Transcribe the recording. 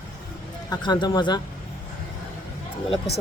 हा खांदा माझा तुम्हाला पसंत.